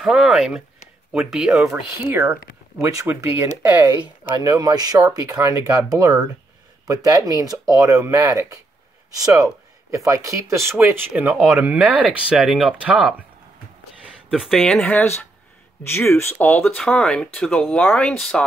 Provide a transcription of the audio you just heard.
Time would be over here, which would be an A. I know my Sharpie kind of got blurred, but that means automatic. So if I keep the switch in the automatic setting up top, the fan has juice all the time to the line side.